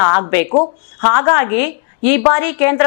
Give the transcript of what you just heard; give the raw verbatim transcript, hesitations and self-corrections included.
ಆಗಬೇಕು. ಹಾಗಾಗಿ ಈ ಬಾರಿ ಕೇಂದ್ರ.